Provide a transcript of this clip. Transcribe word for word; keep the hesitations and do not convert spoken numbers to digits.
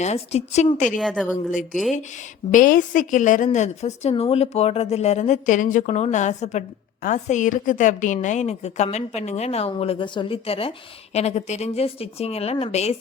Stitching தெரியாதவங்களுக்கு பேசிக்கிலேருந்து first நூல் போடுறதுலேருந்து தெரிஞ்சுக்கணுன்னு ஆசைப்பட் ஆசை இருக்குது அப்படின்னா எனக்கு கமெண்ட் பண்ணுங்கள், நான் உங்களுக்கு சொல்லித்தரேன். எனக்கு தெரிஞ்ச ஸ்டிச்சிங் எல்லாம் நான் பேசிக்.